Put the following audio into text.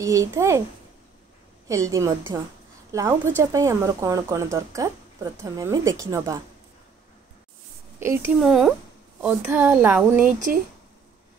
ହେଇଥାଏ, ହେଲ୍ଦି ମଧ୍ୟ। ଲାଉ ଭଜା ପାଇଁ ଆମର କ'ଣ କ'ଣ ଦରକାର, ପ୍ରଥମେ ଆମେ ଦେଖିନେବା। ଏଇଠି ମୁଁ ଅଧା ଲାଉ ନେଇଛି।